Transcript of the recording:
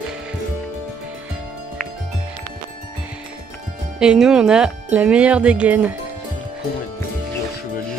Et nous, on a la meilleure des gaines. Chevalier.